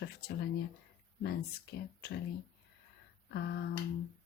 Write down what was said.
Wcielenie męskie, czyli